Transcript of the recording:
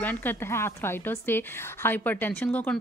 Prevent करता है arthritis से, हाइपरटेंशन को।